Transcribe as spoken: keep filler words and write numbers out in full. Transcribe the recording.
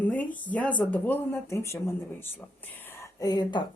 Я задоволена тим, що в мене вийшло. Е, Так,